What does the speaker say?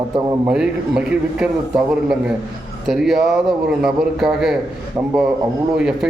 மற்றவங்க மகிழ்விக்கிறது தவறு இல்லைங்க. தெரியாத ஒரு நபருக்காக நம்ம அவ்வளோ எஃபெக்ட்.